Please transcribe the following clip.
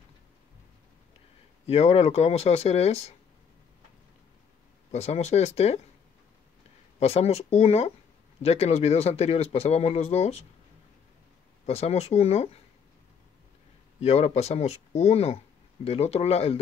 Y ahora lo que vamos a hacer es, pasamos este, pasamos uno, ya que en los videos anteriores pasábamos los dos, pasamos uno y ahora pasamos uno del otro lado, el